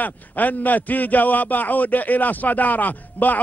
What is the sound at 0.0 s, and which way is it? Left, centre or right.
A man's voice, left.